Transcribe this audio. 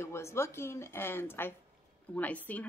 Was looking, and when I seen